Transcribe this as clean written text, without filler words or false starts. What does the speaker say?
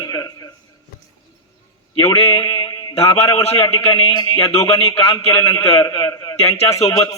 एवढे 10-12 वर्ष या ठिकाणी या दोघांनी काम केल्यानंतर त्यांच्यासोबत.